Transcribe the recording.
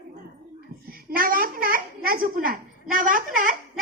ना वाकणार ना झुकणार, ना वाकणार.